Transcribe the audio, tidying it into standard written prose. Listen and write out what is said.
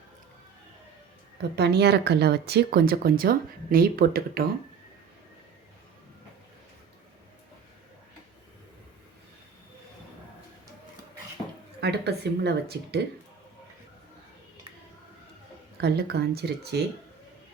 இப்போ பணியாரக்கல்லை வச்சு கொஞ்சம் கொஞ்சம் நெய் போட்டுக்கிட்டோம். அடுப்பை சிம்மில் வச்சுக்கிட்டு கல் காஞ்சிருச்சு.